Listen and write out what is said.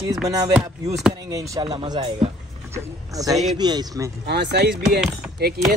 चीज़ बना हुआ आप यूज़ करेंगे इंशाल्लाह मज़ा आएगा। साइज भी है इसमें? हाँ साइज भी है। एक ये।